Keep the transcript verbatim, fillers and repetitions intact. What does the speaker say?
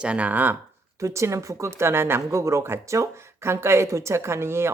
잖아. 도치는 북극 떠나 남극으로 갔죠. 강가에 도착하니.